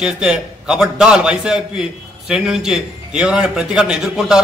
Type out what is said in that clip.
చేస్తే కబడ్దాల్ వైసీపీ శ్రేణుల నుంచి తీవ్రమైన ప్రతిఘటన ఎదుర్కొంటారు.